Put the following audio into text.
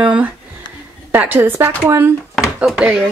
Back to this back one. Oh, there he is.